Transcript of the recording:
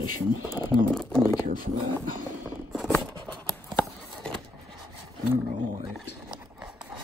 I don't really care for that. Alright.